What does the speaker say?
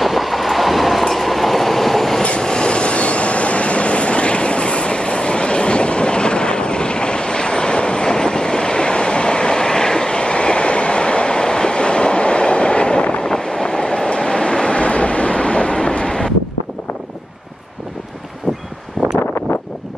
(no speech)